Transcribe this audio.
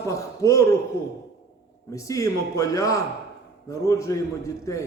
Запах пороху. Ми сіємо поля, народжуємо дітей.